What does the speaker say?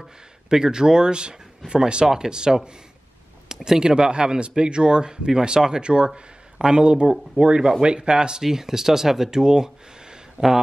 Bigger drawers for my sockets. So thinking about having this big drawer be my socket drawer. I'm a little bit worried about weight capacity. This does have the dual